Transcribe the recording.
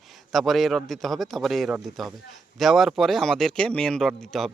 তারপরে এই রড দিতে হবে, তারপরে এই রড দিতে হবে। দেওয়ার পরে আমাদেরকে মেন রড দিতে হবে।